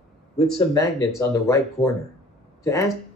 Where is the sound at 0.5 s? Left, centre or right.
Centre.